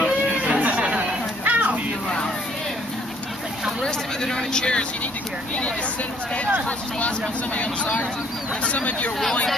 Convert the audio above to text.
The rest of you that are in chairs, you need to sit stand as close as possible to somebody on the side. If some of you are willing.